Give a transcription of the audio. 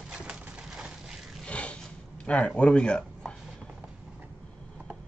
All right, what do we got?